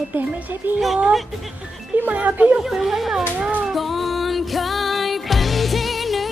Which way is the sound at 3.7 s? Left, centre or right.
Centre.